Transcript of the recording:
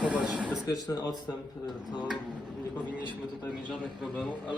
Zachować bezpieczny odstęp, to nie powinniśmy tutaj mieć żadnych problemów, ale